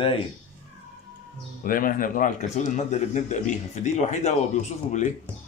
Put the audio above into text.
ودايما إحنا بنقول على الكاثود المادة اللي بنبدا بيها، فدي الوحيدة هو بيوصفه بالايه؟